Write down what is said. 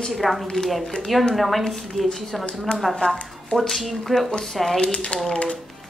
10 grammi di lievito. Io non ne ho mai messi 10, sono sempre andata o 5 o 6 o.